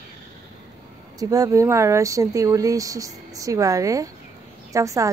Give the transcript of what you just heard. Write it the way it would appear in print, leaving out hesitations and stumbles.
ဒီဘက်ဘေးမှာတော့ရှင်တီအိုလေးရှိပါတယ်။ကျောက်စာ။